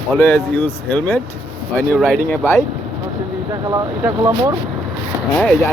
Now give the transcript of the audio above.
Always use helmet when you riding a bike. Itakhola মোড়। হ্যাঁ, এই যে।